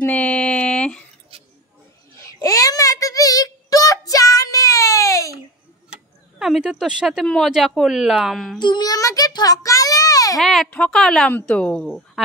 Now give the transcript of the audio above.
নে। এ মা, এটাতে একটু চা নেই। আমি তো তোর সাথে মজা করলাম। তুমি আমাকে ঠকালে। হ্যাঁ, ঠকালাম তো।